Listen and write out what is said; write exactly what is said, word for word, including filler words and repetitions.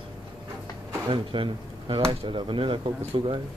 Ja, eine kleine. Reicht, Alter. Vanilla Coke ist so geil.